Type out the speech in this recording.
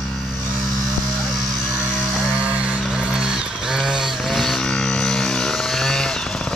(no speech)